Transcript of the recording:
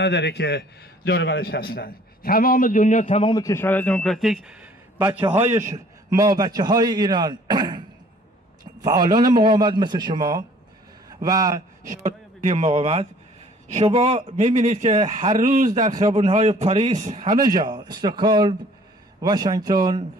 نداره که دور برش هستن. تمام دنیا، تمام کشورهای دموکراتیک، بچه های ما، بچه های ایران، فعالان مقاومت مثل شما و شورای ملی مقاومت، شما می‌بینید که هر روز در خیابون‌های پاریس، همه جا، استکهلم، واشنگتن.